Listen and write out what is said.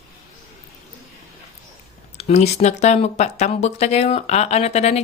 Mangisnak ta, magpatambok ta kayo, ana ta dani.